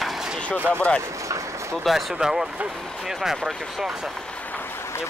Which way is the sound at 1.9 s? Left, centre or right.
Centre.